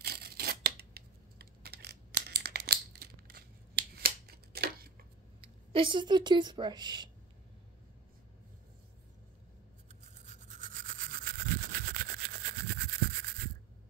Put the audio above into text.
This is the toothbrush.